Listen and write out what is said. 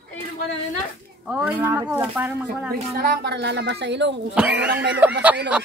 Inom ka na na. Oo, inom ako para magwala. Drinks na lang para lalabas sa ilong. Kung sino lang may lumabas sa ilong.